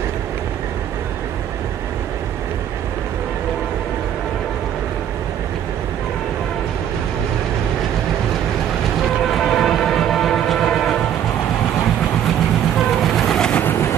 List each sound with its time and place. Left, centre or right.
9.3 s train: centre
12.7 s train: centre
13.6 s vehicle: left